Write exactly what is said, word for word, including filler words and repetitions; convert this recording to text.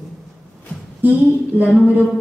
Y la número